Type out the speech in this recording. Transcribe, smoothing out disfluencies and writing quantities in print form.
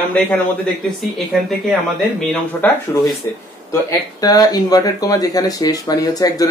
আমরা এখানের মধ্যে দেখতেছি এখান থেকে আমাদের মেইন অংশটা শুরু হয়েছে। তো একটা ইনভার্টেড কমা যেখানে শেষ, মানে হচ্ছে একজনের।